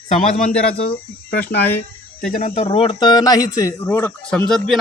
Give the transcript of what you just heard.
समाज मंदिराचा प्रश्न आहे. त्याच्यानंतर रोड तर नाहीच आहे, रोड समजत बी.